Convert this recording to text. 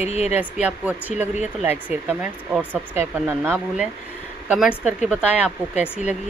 मेरी ये रेसिपी आपको अच्छी लग रही है तो like, share, comments और सब्सक्राइब करना ना भूलें। कमेंट्स करके बताएं आपको कैसी लगी।